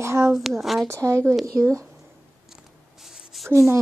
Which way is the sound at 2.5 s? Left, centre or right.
Centre.